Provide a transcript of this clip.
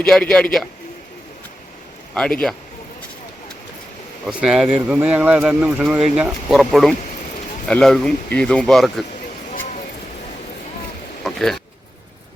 അടിക്കാം അടിക്കാം അടിക്കാം. അപ്പോൾ സ്നേഹതീരത്തുനിന്ന് ഞങ്ങൾ ഏതാനും നിമിഷങ്ങൾ കഴിഞ്ഞാൽ പുറപ്പെടും. എല്ലാവർക്കും ഈദ് മുബാറക്ക്. ഓക്കെ.